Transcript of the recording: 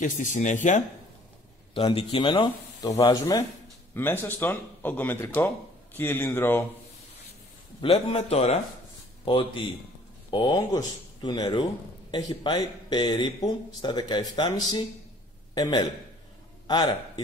Και στη συνέχεια το αντικείμενο το βάζουμε μέσα στον ογκομετρικό κύλινδρο. Βλέπουμε τώρα ότι ο όγκος του νερού έχει πάει περίπου στα 17,5 ml. Άρα η